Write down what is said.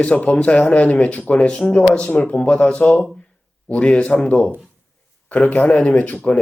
범사에 하나님의 주권에 순종하심을 본받아서 우리의 삶도 그렇게 하나님의 주권에